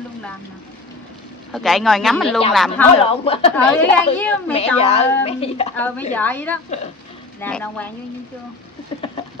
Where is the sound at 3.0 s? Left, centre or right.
Centre.